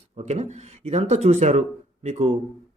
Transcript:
ఓకేనా? ఇదంతా చూశారు, మీకు.